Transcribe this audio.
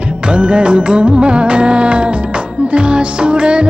బంగారు బొమ్మ దాసుడను.